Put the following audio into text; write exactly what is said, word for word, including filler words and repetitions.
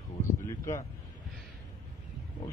Издалека.